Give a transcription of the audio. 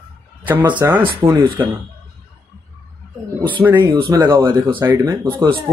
चम्मच से, हाँ, स्पून यूज करना। उसमें नहीं, उसमें लगा हुआ है देखो साइड में, उसको स्पून।